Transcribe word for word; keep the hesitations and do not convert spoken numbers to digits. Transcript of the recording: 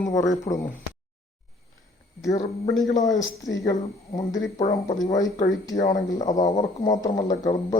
പറയപ്പെടുന്നു. ഗർഭിണികളായ സ്ത്രീകൾ മുന്തിരിപ്പഴം പതിവായി കഴിക്കുകയാണെങ്കിൽ അത് അവർക്ക് മാത്രമല്ല ഗർഭ.